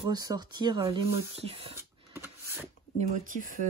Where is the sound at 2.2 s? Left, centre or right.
Centre.